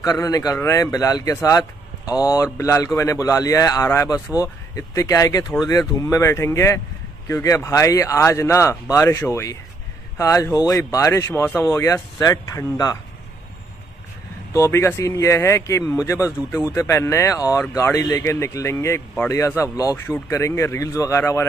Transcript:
करने निकल रहे हैं बिलाल के साथ, और बिलाल को मैंने बुला लिया है, आ रहा है बस वो। इतने क्या है कि थोड़ी देर धूप में बैठेंगे, क्योंकि भाई आज ना बारिश हो गई, आज हो गई बारिश, मौसम हो गया सेट ठंडा। तो अभी का सीन ये है कि मुझे बस जूते वूते पहनने हैं और गाड़ी लेके निकलेंगे, एक बढ़िया सा व्लॉग शूट करेंगे, रील्स वगैरह।